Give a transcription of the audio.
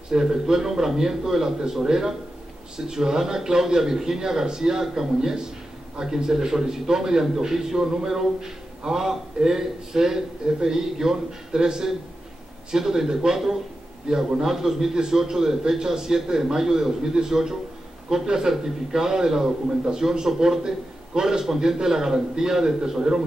Se efectuó el nombramiento de la tesorera ciudadana Claudia Virginia García Camuñez, a quien se le solicitó mediante oficio número AECFI-13134, diagonal 2018 de fecha 7 de mayo de 2018, copia certificada de la documentación soporte correspondiente a la garantía de tesorero.